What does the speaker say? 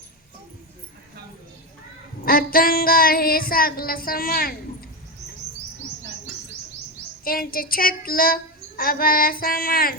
अथांग आहे सागरा समान, त्यांचे छत्र आभाळा समान.